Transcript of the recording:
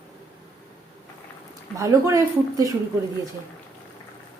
ভালো করে ফুটতে শুরু করে দিয়েছে।